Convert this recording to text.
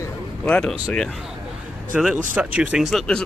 Well, I don't see it. There's a little statue things. Look, there's